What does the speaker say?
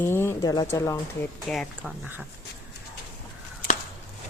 นี้เดี๋ยวเราจะลอง test แก๊สก่อนนะคะ